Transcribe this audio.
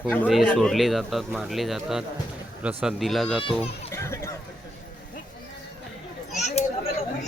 कोंबडे सोडले जातात, मारले जातात, प्रसाद दिला जातो.